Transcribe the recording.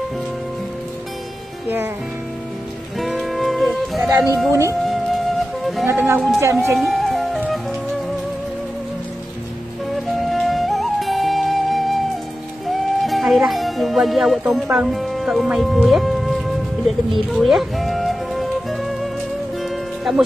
Ya. Okay, keadaan ibu ni tengah-tengah hujan macam ni. Marilah ibu bagi awak tumpang kat rumah ibu ya. Duduk dengan ibu ya. Tak mau.